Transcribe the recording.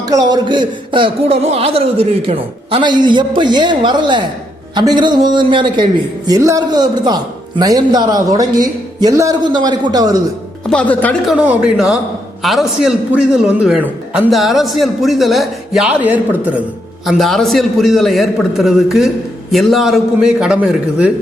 மக்கள் அவருக்கு கூடணும், ஆதரவு தெரிவிக்கணும். ஆனால் இது எப்போ ஏன் வரலை அப்படிங்கிறது முதன்மையான கேள்வி. எல்லாருக்கும் அது அப்படித்தான். நயன்தாரா தொடங்கி எல்லாருக்கும் இந்த மாதிரி கூட்டம் வருது. அப்போ அதை தடுக்கணும் அப்படின்னா அரசியல் புரிதல் வந்து வேணும். அந்த அரசியல் புரிதலை யார் ஏற்படுத்துறது? அந்த அரசியல் புரிதலை ஏற்படுத்துறதுக்கு எல்லாருக்குமே கடமை இருக்குது.